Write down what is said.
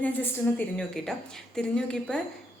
ഞാൻ ജസ്റ്റ് ഒന്ന് തിരിഞ്ഞു നോക്കിട്ടോ. തിരിഞ്ഞു നോക്കിയപ്പോൾ